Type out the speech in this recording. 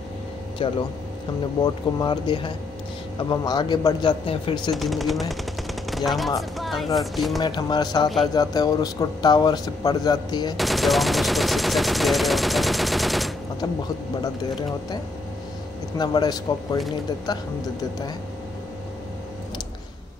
चलो हमने बोट को मार दिया है। अब हम आगे बढ़ जाते हैं फिर से ज़िंदगी में। या हमारा टीममेट हमारे साथ आ जाता है और उसको टावर से पड़ जाती है जब हम उसको 6x दे रहे होते हैं, मतलब बहुत बड़ा दे रहे होते हैं, इतना बड़ा स्कोप कोई नहीं देता, हम दे देते हैं।